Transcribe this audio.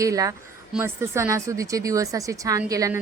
गेला. मस्त सणासुदीचे दिवस असे छान गेल्यानंतर.